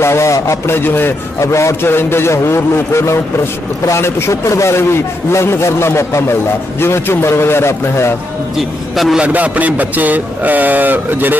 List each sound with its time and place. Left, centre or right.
0.0 s a man's voice: left
0.7 s a man's voice: left
8.5 s a man's voice: centre
9.2 s speech: right